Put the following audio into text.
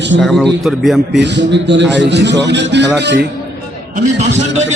কাকামারা উত্তর বিএনপির আয়োজিত খেলাটি। আমি বাসাটাকে।